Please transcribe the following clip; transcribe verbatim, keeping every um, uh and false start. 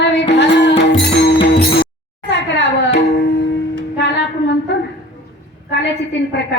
विठ्ठल. करावं. काला आपण म्हणतो ना, काल्याचे तीन प्रकार.